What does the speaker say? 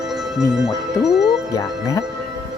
มีหมดทุกอย่างนะฮะ